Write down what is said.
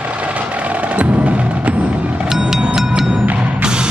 (no speech)